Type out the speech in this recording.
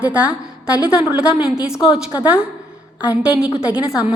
బాధ్యత తల్లిదండ్రులుగా మేము తీసుకోవచ్చు కదా. అంటే నీకు తగిన సంబంధం.